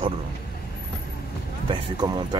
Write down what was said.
حر. طيح في commentaire.